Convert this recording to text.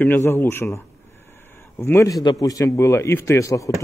У меня заглушено. В Мерсе, допустим, было, и в Теслах. Вот.